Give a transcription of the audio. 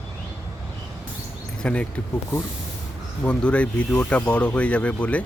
এখানে একটি পুকুর। বন্ধুরা, এই ভিডিওটা বড় হয়ে যাবে বলে।